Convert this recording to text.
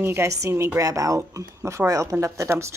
You guys seen me grab out before I opened up the dumpster.